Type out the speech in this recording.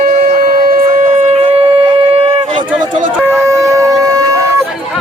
চলো চলো চলো।